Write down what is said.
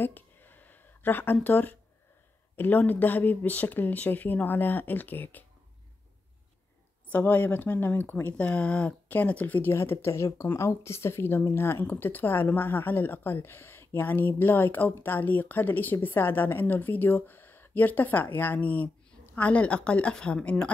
راح أنطر اللون الذهبي بالشكل اللي شايفينه على الكيك. صبايا بتمنى منكم إذا كانت الفيديوهات بتعجبكم أو بتستفيدوا منها إنكم تتفاعلوا معها على الأقل، يعني ب like أو بتعليق. هذا الإشي بيساعد على إنه الفيديو يرتفع، يعني على الأقل أفهم إنه.